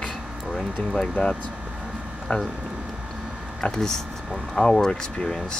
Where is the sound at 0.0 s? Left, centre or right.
Centre.